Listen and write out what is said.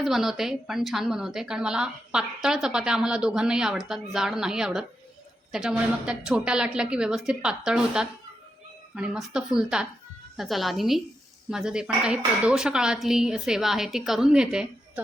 बनवते, पण छान बनवते, कारण मला पातळ चपात्या आम्हाला दोघांनाही आवडतात, जाड नाही आवडत. त्याच्यामुळे मग त्या छोट्या लाटल्या की व्यवस्थित पातळ होतात आणि मस्त फुलतात. तर चला, आधी मी माझं जे पण काही प्रदोष काळातली सेवा आहे ती करून घेते. तर.